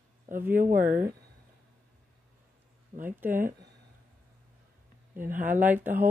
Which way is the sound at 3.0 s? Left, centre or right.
Centre.